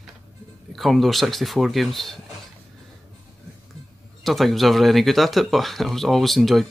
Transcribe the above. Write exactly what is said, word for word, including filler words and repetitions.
Commodore sixty-four games. Don't think I was ever any good at it, but I was always enjoyed.